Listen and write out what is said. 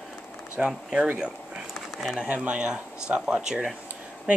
So here we go. And I have my stopwatch here to make